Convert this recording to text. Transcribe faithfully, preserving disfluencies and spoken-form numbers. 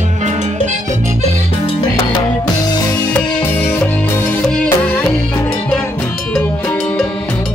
Me duele el alma de tanto amor.